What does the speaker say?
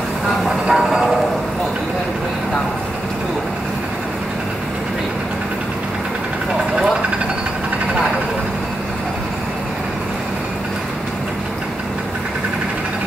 Up. No, you have to bring it down. 2, 3, 4. Lower. 5.